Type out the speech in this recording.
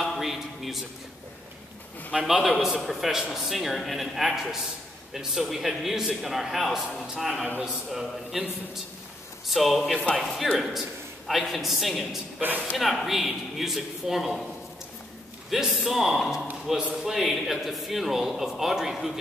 Read music. My mother was a professional singer and an actress, and so we had music in our house from the time I was an infant. So if I hear it, I can sing it, but I cannot read music formally. This song was played at the funeral of Audrey Huguenot.